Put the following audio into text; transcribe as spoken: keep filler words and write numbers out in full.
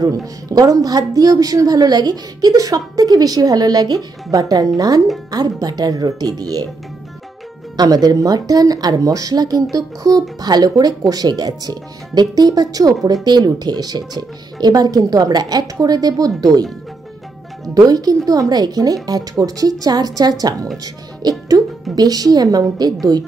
গরম ভাত দিয়েও ভীষণ ভালো লাগে, কিন্তু সবথেকে বেশি ভালো লাগে বাটার নান আর বাটার রুটি দিয়ে। আমাদের মাটন আর মশলা কিন্তু খুব ভালো করে কষে গেছে, দেখতেই পাচ্ছ ওপরে তেল উঠে এসেছে। এবার কিন্তু আমরা অ্যাড করে দেব দই। দই কিন্তু আমরা এখানে অ্যাড করছি চার চা চামচ, একটু বেশি অ্যামাউন্টে দই।